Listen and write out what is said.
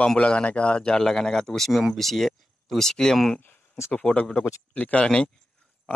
Bamboo लगाने का, झाड़ लगाने का, तो उसमें हम बिजी है, तो इसके लिए हम इसको फोटो वोटो कुछ लिखा नहीं।